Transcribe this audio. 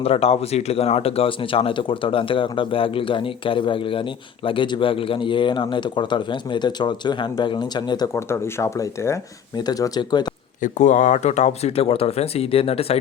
Top సీట్లు కానీ ఆటోకి కావాల్సిన చాలా అయితే కొడతాడు. అంతేకాకుండా బ్యాగులు కానీ, క్యారీ బ్యాగులు కానీ, లగేజ్ బ్యాగులు కానీ ఏమైనా అన్న అయితే కొడతాడు ఫ్రెండ్స్. మీరైతే చూడొచ్చు, హ్యాండ్ బ్యాగుల నుంచి అన్ని అయితే కొడతాడు ఈ షాప్లో అయితే. మీరైతే చూడొచ్చు, ఎక్కువ ఆటో టాప్ సీట్లే కొడతాడు ఫ్రెండ్స్. ఇదేంటంటే సైడ్.